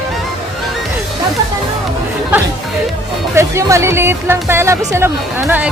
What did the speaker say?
Dapat ano? Tapos yung maliliit lang tayo. Alam sila, ano,